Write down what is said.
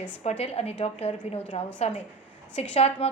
પટેલ અને ડોક્ટર વિનોદ રાવ સામે શિક્ષાત્મક.